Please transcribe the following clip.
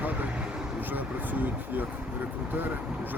Вже працюють як рекрутери, вже.